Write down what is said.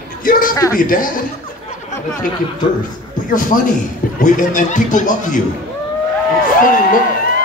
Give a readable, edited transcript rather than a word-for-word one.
You don't have to be a dad. But I can't give birth. But you're funny. And people love you. I'm funny looking.